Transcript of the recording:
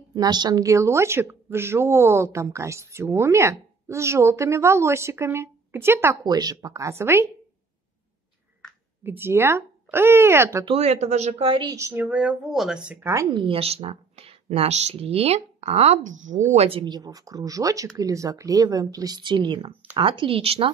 Наш ангелочек в желтом костюме с желтыми волосиками. Где такой же? Показывай. Где? Этот, у этого же коричневые волосы, конечно. Нашли, обводим его в кружочек или заклеиваем пластилином. Отлично.